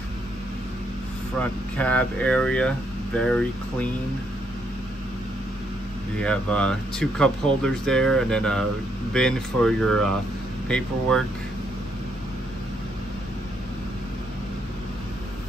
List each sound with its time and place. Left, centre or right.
1.4 s speech: centre
6.1 s speech: centre